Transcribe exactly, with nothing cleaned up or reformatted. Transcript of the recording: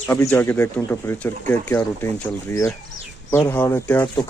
अभी जाके देखता हूँ टेम्परेचर क्या क्या रूटीन चल रही है। बहरहाल एहतियात तो।